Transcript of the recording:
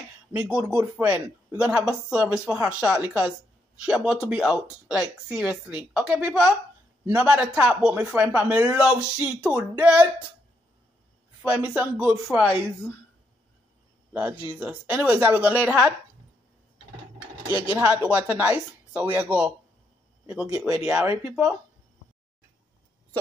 Mi good, good friend. We're gonna have a service for her shortly because she about to be out. Like, seriously. Okay, people? Nobody talk about mi friend, but mi love she to death. Fry me some good fries. Lord Jesus. Anyways, we're gonna let it hot. Yeah, get hot, the water nice. So we go get ready, all right, people?